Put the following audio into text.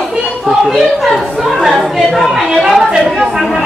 5.000 personas que toman el agua del río Santa.